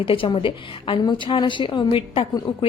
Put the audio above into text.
त्याच्यामध्ये आणि मग छान अशी मीठ टाकून उकळी.